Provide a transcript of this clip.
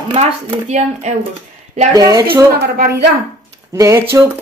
Más de 100 euros. La verdad es que es una barbaridad. De hecho,